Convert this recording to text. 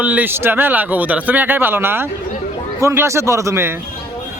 40টা মেলা কবুতর। তুমি একাই ভালো না? কোন ক্লাসে পড়ো তুমি?